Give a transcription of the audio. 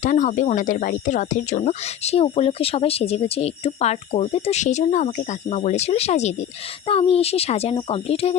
হবে ওনাদের বাড়িতে রথের জন্য, সে উপলক্ষে সবাই সেজেগুজে একটু পার্ট করবে, তো সেই জন্য আমাকে কাকিমা বলেছিল সাজিয়ে দিতে। তো আমি এসে সাজানো কমপ্লিট হয়ে গেছে।